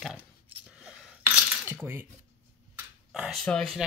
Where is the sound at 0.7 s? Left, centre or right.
Centre.